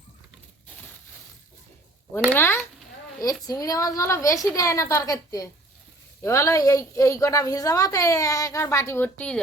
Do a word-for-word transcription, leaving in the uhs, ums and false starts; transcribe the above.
অনিমা, এই চিংড়ি মাছ বলো বেশি দেয় না তরকারিতে, এ বলো এই এই কটা ভেজা ভাতে এক আর বাটি ভর্তি।